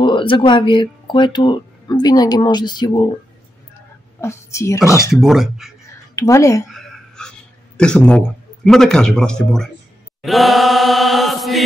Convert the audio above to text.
Заглавие, което винаги може да си го асоциираш. Расти Боре. Това ли е? Те са много. Ма да кажем Расти Боре. Расти.